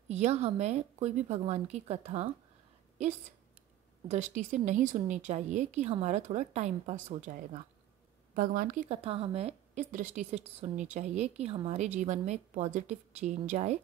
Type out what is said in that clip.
या हमें कोई भी भगवान की कथा इस दृष्टि से नहीं सुननी चाहिए कि हमारा थोड़ा टाइम पास हो जाएगा। भगवान की कथा हमें इस दृष्टि से सुननी चाहिए कि हमारे जीवन में एक पॉजिटिव चेंज आए।